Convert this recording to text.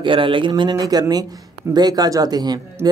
कह रहा है, लेकिन मैंने नहीं करनी। बैक आ जाते हैं।